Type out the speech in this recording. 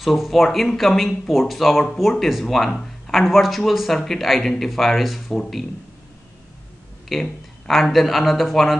So for incoming port, so our port is 1 and virtual circuit identifier is 14. Okay, and then another